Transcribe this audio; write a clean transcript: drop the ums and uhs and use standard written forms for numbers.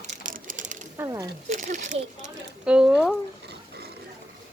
อะไร ที่ทำเค้ก โอ้